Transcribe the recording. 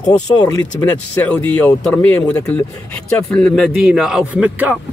القصور اللي تبنات في السعودية والترميم وذاك حتى في المدينة أو في مكة.